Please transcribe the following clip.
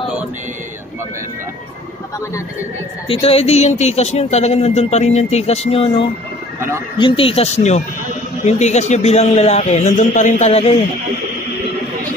Tony Mabesa. Abangan natin yan, guys, ah. Tito Eddie, yung tikas nyo, talagang nandun pa rin yung tikas nyo, no? Ano? Yung tikas nyo. Yung tikas nyo bilang lalaki, nandun pa rin talaga eh.